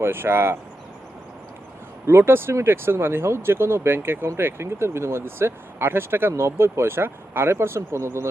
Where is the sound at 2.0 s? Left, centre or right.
Right.